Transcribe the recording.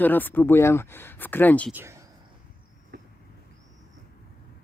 Teraz spróbuję wkręcić.